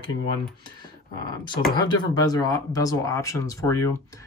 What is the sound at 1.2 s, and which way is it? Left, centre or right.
Speech, centre.